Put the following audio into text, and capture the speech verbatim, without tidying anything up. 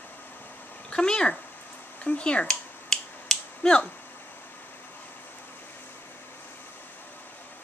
Come here. Come here. Milton.